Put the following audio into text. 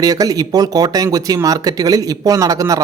ഇപ്പോൾ കോട്ടയം, കൊച്ചി മാർക്കറ്റുകളിൽ ഇപ്പോൾ നടക്കുന്ന.